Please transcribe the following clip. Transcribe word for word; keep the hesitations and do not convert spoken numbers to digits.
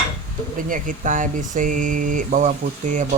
Udah nya kitai bisi bawang putih.